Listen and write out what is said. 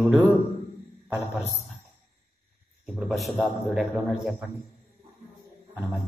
దేవుడు బలపరుస్తున్నాడు. ఇప్పుడు పరిశుద్ధాత్మ దేవుడు ఎక్కడ ఉన్నాడు చెప్పండి? మన మధ్య.